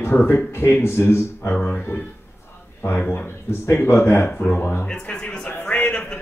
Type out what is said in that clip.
Perfect cadences, ironically. 5-1. Just think about that for a while. It's because he was afraid of the